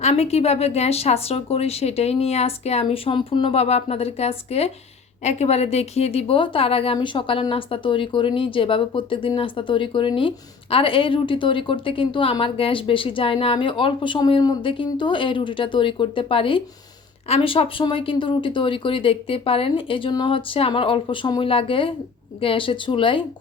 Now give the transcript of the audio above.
আমি কিভাবে গ্যাস সাশ্রয় করি সেটাই নিয়ে আজকে আমি সম্পূর্ণভাবে আপনাদেরকে আজকে একেবারে দেখিয়ে দিব। তার আগে আমি সকালের নাস্তা তৈরি করে নিই, যেভাবে প্রত্যেকদিন নাস্তা তৈরি করে নিই। আর এই রুটি তৈরি করতে কিন্তু আমার গ্যাস বেশি যায় না, আমি অল্প সময়ের মধ্যে কিন্তু এই রুটিটা তৈরি করতে পারি। আমি সব সময় কিন্তু রুটি তৈরি করি, দেখতে পারেন। এই জন্য হচ্ছে আমার অল্প সময় লাগে গ্যাসের চুলায়।